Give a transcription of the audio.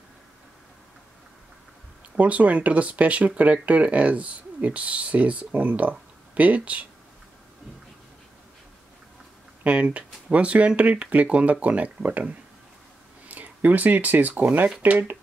Also enter the special character as it says on the page. And once you enter it, click on the connect button. You will see it says connected.